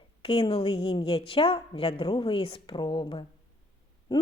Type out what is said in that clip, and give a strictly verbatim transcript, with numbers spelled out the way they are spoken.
Кинули їй м'яча для другої спроби.